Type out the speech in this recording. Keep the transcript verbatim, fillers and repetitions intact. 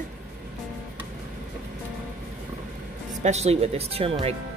Especially with this turmeric.